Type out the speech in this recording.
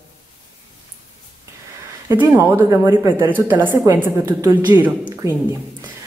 E di nuovo dobbiamo ripetere tutta la sequenza per tutto il giro, quindi.